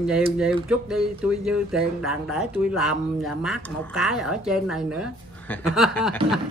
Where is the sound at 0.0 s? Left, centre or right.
Centre.